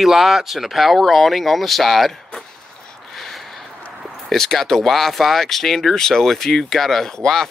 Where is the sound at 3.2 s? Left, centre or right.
Centre.